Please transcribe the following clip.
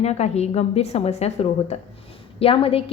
ना काही गंभीर समस्या सुरू होतात. यामध्ये.